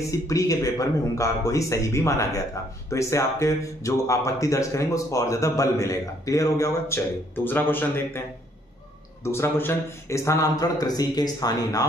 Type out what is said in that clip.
Pre के paper में हुंकार को ही सही भी माना गया था। तो इससे आपके जो आपत्ति दर्ज करेंगे उसको और ज्यादा बल मिलेगा। क्लियर हो गया होगा। चलिए दूसरा क्वेश्चन देखते हैं। दूसरा क्वेश्चन, स्थानांतरण कृषि के स्थानीय नाम।